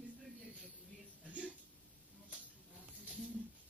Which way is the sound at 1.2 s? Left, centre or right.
Right.